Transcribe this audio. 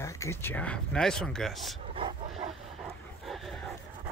Good job. Nice one, Gus.